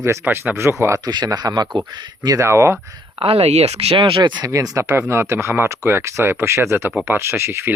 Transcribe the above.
Lubię spać na brzuchu, a tu się na hamaku nie dało. Ale jest księżyc, więc na pewno na tym hamaczku, jak sobie posiedzę, to popatrzę się chwilę.